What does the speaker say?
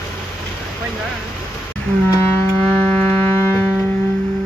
Quanh đó.